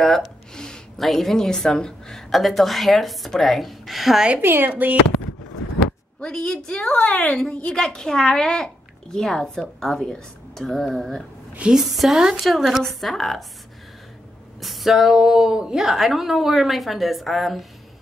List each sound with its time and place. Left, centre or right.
0.6 s a sound: centre
1.0 s a woman's voice: centre
4.4 s speech: right
6.2 s a child's voice: centre
14.6 s a woman's voice: centre